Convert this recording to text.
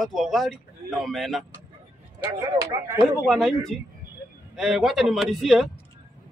Watu wa ugali na omena. Kwa hivyo wananchi, wacha nimalizie.